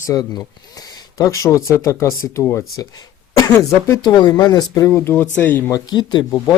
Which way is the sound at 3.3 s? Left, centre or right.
Left.